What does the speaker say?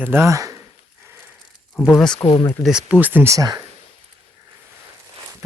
Да? Обов'язково ми туди спустимося.